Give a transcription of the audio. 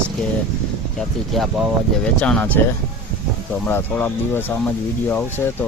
કે ક્યાંથી ક્યાં ભાવ આજે વેચાણા છે. તો હમણાં થોડાક દિવસ આમ જ વિડીયો આવશે તો.